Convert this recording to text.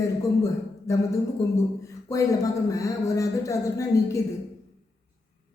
கொம்பு தம்ம துண்டு கொம்பு கோயிலில் பார்க்குறோமே, ஒரு அதட்டு அதட்டுனா நிற்கிது.